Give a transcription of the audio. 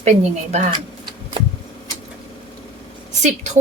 เป็นยังไงบ้าง 10